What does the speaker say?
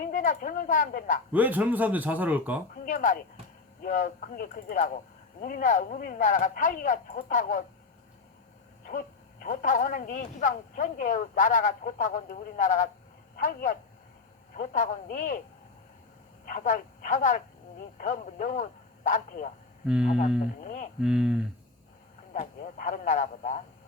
노인들이나 젊은 사람들이나. 왜 젊은 사람들이 자살을 할까? 큰게 말이, 여, 큰게 그더라고. 우리나라가 살기가 좋다고 하는데, 시방 현재 나라가 좋다고 하는데, 우리나라가 살기가 좋다고 하는데, 자살이 더 너무 많대요. 자살건이. 근다지요. 다른 나라보다.